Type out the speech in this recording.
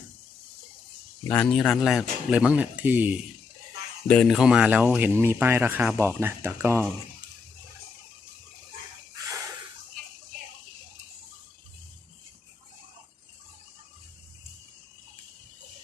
ร้านนี้ร้านแรกเลยมั้งเนี่ยที่ เดินเข้ามาแล้วเห็นมีป้ายราคาบอกนะ แต่ก็